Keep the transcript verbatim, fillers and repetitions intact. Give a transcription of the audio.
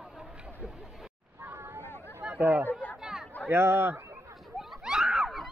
Ya. Ya.